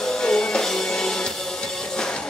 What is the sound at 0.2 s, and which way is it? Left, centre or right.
Music, centre.